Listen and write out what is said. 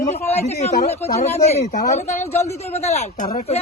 দিদি, তারা জল দিতে হইব তারা। তারা।